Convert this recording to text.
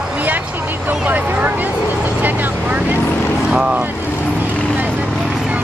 We actually did go by Argus just to check out Argus.